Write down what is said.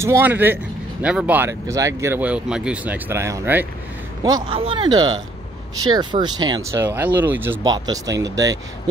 Wanted it, never bought it because I could get away with my goosenecks that I own, right? Well, I wanted to share firsthand, so I literally just bought this thing today.